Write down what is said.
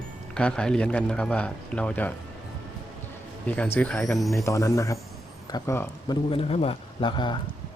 ค้าขายเหรียญกันนะครับ ว่าเราจะ มีการซื้อขายกันในตอนนั้นนะครับ ครับก็มาดูกันนะครับว่าราคา